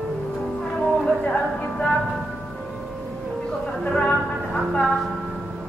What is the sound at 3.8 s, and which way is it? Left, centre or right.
Music, centre.